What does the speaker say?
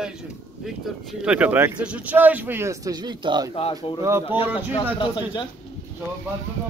Wiktor przyjechał. Cześć, Piotrek. Widzę, że trzeźwy jesteś, witaj. Tak, po urodzinach. No, po urodzinach to idzie? To bardzo dobrze.